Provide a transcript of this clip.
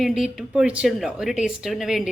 വേണ്ടിയിട്ട് പൊഴിച്ചിട്ടുണ്ടോ ഒരു ടേസ്റ്റിന് വേണ്ടി.